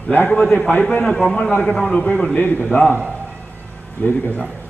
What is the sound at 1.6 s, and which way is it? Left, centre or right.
Speech, centre.